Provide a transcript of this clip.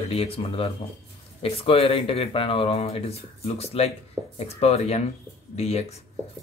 Dx மட்டும் தான் இருக்கும். எக்ஸ் ஸ்கொயரை இன்டகிரேட் பண்ண வரும்? It is looks like x power n dx.